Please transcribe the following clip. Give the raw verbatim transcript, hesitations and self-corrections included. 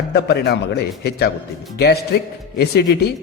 ಅಡ್ಡ ಪರಿಣಾಮಗಳೇ ಹೆಚ್ಚಾಗುತ್ತಿವೆ. Gastric, acidity.